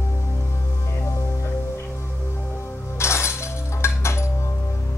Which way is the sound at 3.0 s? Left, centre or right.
Left.